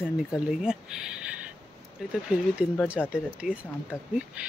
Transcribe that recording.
निकल रही हैं, तो फिर भी दिन भर जाते रहती है, शाम तक भी।